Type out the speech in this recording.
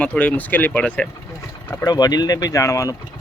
થોડી મુશ્કેલી પડે છે. આપણે વડીલને બી જાણવાનું.